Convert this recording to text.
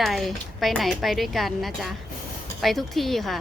ไปไหนไปด้วยกันนะจ๊ะ ไปทุกที่ค่ะ